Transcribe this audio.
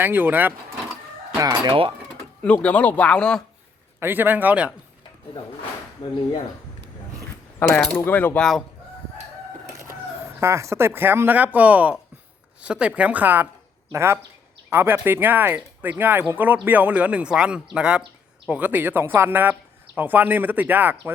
งอยู่นะครับ เดี๋ยว ลูกเดี๋ยวมาหลบวาล์วเนาะ อันนี้ใช่ไหมของเขาเนี่ย ไอ้ดอกมันมีอ่ะ อะไรอะลูกก็ไม่หลบวาล์ว สเต็ป cam นะครับก็สเต็ป cam ขาดนะครับ เอาแบบติดง่าย ติดง่าย ผมก็ลดเบี้ยวมาเหลือ1ฟันนะครับ ปกติจะ2ฟันนะครับ2ฟันนี่มันจะติดยาก